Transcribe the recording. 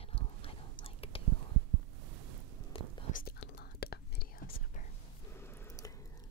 I don't like to post a lot of videos of her.